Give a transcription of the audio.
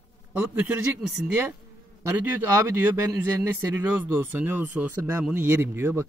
Alıp götürecek misin diye. Arı diyor ki abi diyor ben üzerine selüloz da olsa ne olursa olsa ben bunu yerim diyor. Bak.